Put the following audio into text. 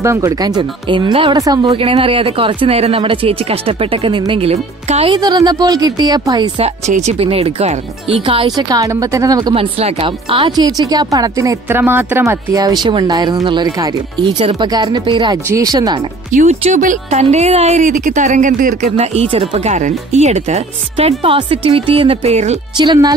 കൊടുക്കാൻ ചെന്നു. എന്താ അവിടെ സംഭവിക്കണേന്ന് അറിയാതെ കുറച്ചു നേരം നമ്മുടെ ചേച്ചി കഷ്ടപ്പെട്ടൊക്കെ നിന്നെങ്കിലും കൈ തുറന്നപ്പോൾ കിട്ടിയ പൈസ ചേച്ചി പിന്നെ എടുക്കുമായിരുന്നു. ഈ കാഴ്ച കാണുമ്പോ തന്നെ നമുക്ക് മനസ്സിലാക്കാം ആ ചേച്ചിക്ക് ആ പണത്തിന് എത്രമാത്രം അത്യാവശ്യമുണ്ടായിരുന്നു എന്നുള്ളൊരു കാര്യം. ഈ ചെറുപ്പക്കാരന്റെ പേര് അജേഷ് എന്നാണ്. യൂട്യൂബിൽ തന്റേതായ രീതിക്ക് തരംഗം തീർക്കുന്ന ഈ ചെറുപ്പക്കാരൻ ഈ അടുത്ത് സ്പ്രെഡ് പോസിറ്റിവിറ്റി എന്ന പേരിൽ ചില നല്ല